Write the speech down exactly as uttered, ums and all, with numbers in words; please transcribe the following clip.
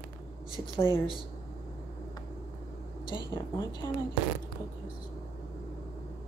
Six layers. Dang it, why can't I get it to focus?